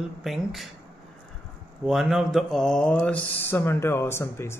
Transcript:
Pink, one of the awesome అంటే awesome piece.